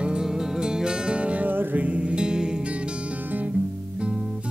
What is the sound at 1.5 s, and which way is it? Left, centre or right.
Music, right.